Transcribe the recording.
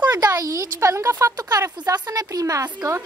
De aici, pe lângă faptul că a refuzat să ne primească,